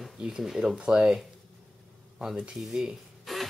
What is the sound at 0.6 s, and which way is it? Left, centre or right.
Speech, centre.